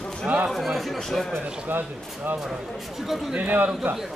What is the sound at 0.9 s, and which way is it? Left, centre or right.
Speech, centre.